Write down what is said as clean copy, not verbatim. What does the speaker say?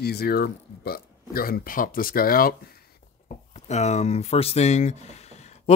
Easier, but go ahead and pop this guy out. First thing, a little